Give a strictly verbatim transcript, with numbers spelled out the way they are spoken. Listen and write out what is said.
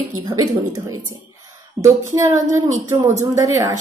কিভাবে ধ্বনিত হয়েছে। দক্ষিণারঞ্জন মিত্র মজুমদারের।